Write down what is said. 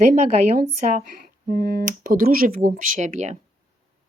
Wymagająca podróży w głąb siebie.